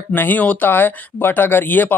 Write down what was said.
नहीं होता है। बट अगर ये